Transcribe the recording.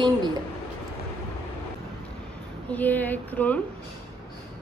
भी है। ये एक रूम।